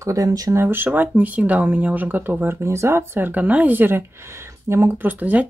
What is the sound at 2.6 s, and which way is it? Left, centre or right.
Speech, right.